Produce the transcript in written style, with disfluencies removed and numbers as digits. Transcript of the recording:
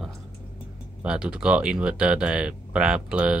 បាទទូទឹកកក inverter ដែលប្រើភ្លើង។